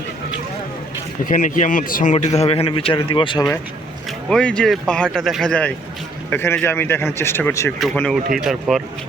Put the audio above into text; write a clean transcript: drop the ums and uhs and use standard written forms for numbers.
এখানে কিয়ামত সংগঠিত হবে, এখানে বিচার দিবস হবে। ওই যে পাহাড়টা দেখা যায়, এখানে যে আমি দেখানোর চেষ্টা করছি, একটু ওখানে উঠি তারপর।